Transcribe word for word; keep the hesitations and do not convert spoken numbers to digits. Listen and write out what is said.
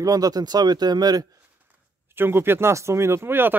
Wygląda ten cały T M R w ciągu piętnastu minut. Bo ja tak